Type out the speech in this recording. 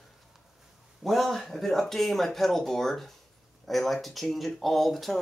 Well, I've been updating my pedal board. I like to change it all the time.